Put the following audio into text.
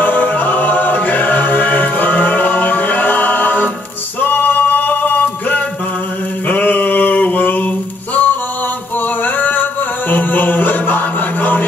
Again, return again. So goodbye. Farewell. So long forever. Bum, bum. Goodbye, my Coney.